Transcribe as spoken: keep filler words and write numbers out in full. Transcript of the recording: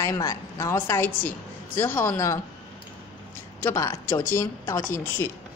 满，然后塞紧之后呢，就把酒精倒进去。